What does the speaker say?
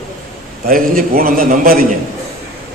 தயவு செஞ்சு போன் வந்தால் நம்பாதீங்க.